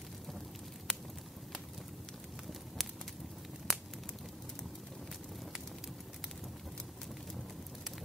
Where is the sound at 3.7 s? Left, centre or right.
Centre.